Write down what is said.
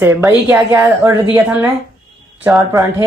भाई क्या क्या ऑर्डर दिया था हमने? 4 परांठे।